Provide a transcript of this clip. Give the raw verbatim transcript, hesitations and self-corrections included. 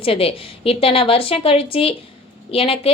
இத்தனை வருஷம் கழிச்சு எனக்கு.